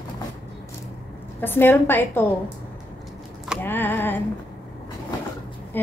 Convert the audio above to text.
Tapos meron pa ito. Yan.